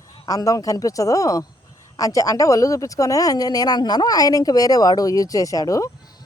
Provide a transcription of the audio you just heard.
అందం కనిపించదు అంటే ఒళ్ళు చూపించుకొని అని నేను అంటున్నాను. ఆయన ఇంక వేరే వాడు యూజ్ చేశాడు.